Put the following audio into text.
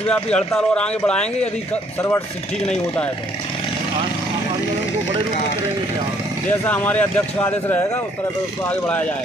व्यापी हड़ताल और आगे बढ़ाएंगे यदि सर्वर ठीक नहीं होता है तो। आंदोलन को बड़े रूप में करेंगे क्या? जैसा हमारे अध्यक्ष का आदेश रहेगा उस तरह से उसको आगे बढ़ाया जाएगा।